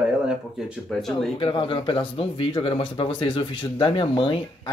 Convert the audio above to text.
Ela, né? Porque, tipo, é de lei. Vou gravar agora um pedaço de um vídeo, agora eu mostro pra vocês o vestido da minha mãe.